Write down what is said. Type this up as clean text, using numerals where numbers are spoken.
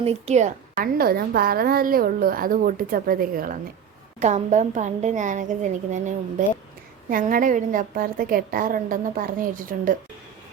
നിൽക്കുക. കണ്ടോ, ഞാൻ പറഞ്ഞതല്ലേ ഉള്ളൂ, അത് പൊട്ടിച്ചപ്പോഴത്തേക്ക് കളഞ്ഞ്. കമ്പം പണ്ട് ഞാനൊക്കെ ജനിക്കുന്നതിന് മുമ്പേ ഞങ്ങളുടെ വീടിന്റെ അപ്പുറത്ത് കെട്ടാറുണ്ടെന്ന് പറഞ്ഞു കേട്ടിട്ടുണ്ട്.